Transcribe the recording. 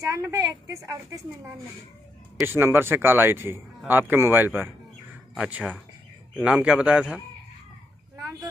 95313899। इस नंबर से कॉल आई थी आपके मोबाइल पर। अच्छा, नाम क्या बताया था? नाम तो।